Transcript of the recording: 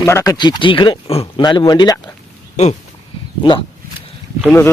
ഇവിടൊക്കെ ചിറ്റിക്കണ്, എന്നാലും വേണ്ടില്ല. എന്നാ തിന്ന്.